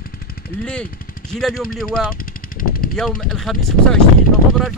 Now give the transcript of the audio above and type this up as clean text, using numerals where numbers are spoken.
اللي جينا اليوم اللي هو يوم الخميس 25 نوفمبر.